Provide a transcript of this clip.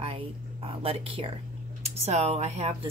I let it cure. So I have the